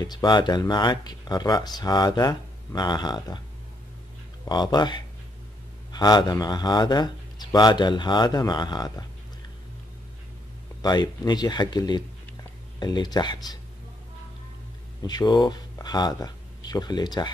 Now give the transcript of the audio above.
يتبادل معك الرأس هذا مع هذا، واضح؟ هذا مع هذا، تبادل هذا مع هذا. طيب نجي حق اللي تحت، نشوف هذا، شوف اللي تحت.